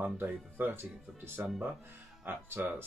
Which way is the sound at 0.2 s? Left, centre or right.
Right.